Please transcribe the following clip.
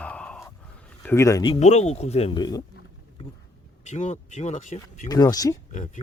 별게 다 있네. 이거 뭐라고 검색하는 거예요, 이거? 빙어 낚시요? 빙어 낚시? 예.